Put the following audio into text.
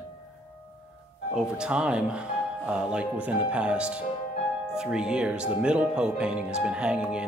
Over time, like within the past 3 years, the middle Poe painting has been hanging in.